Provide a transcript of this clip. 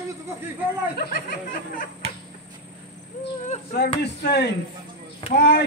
Service change. 5.